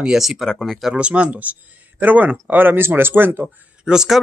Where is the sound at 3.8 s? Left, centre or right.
Centre.